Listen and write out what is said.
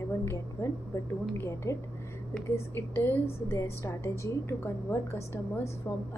One get one, but don't get it, because it is their strategy to convert customers from